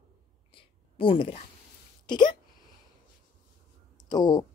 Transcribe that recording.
पूर्ण विराम। ठीक है, तो।